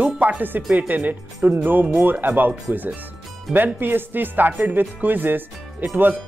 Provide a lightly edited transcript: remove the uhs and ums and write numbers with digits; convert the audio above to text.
Do participate in it to know more about quizzes. When PST started with quizzes, it was